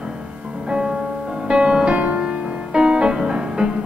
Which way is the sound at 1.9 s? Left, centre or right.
Right.